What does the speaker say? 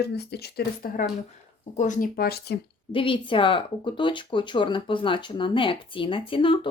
Жирності 400 грамів у кожній пачці. Дивіться, у куточку чорне позначена не акційна ціна.